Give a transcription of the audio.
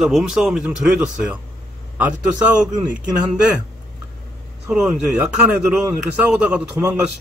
몸싸움이 좀 덜해졌어요. 아직도 싸우긴 있긴 한데 서로 이제 약한 애들은 이렇게 싸우다가도 도망갈 수.